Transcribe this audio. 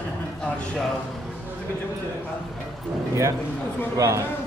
I shall. Yeah. Right.